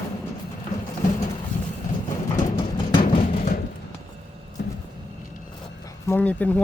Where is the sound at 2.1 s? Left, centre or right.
Centre.